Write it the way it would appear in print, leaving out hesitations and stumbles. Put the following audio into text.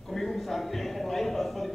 Kom hier om staan. Iedereen gaat leven voor.